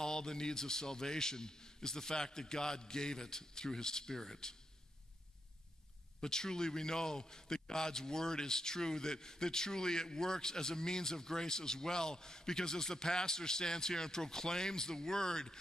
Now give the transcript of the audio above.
All the needs of salvation is the fact that God gave it through his Spirit. But truly we know that God's word is true, that truly it works as a means of grace as well, because as the pastor stands here and proclaims the word,